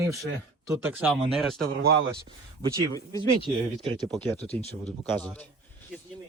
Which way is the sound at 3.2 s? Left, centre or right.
Centre.